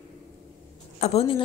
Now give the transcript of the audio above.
അപ്പോൾ നിങ്ങൾ